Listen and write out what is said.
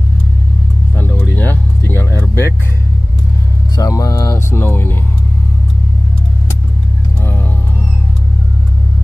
Tanda olinya, tinggal airbag sama snow ini.